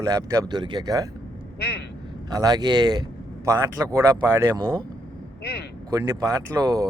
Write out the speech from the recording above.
Laptop దొరికాక. అలాగే పాటలు కూడా పాడాము. కొన్ని పాటలు.